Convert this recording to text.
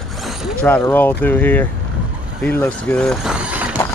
Try to roll through here. He looks good.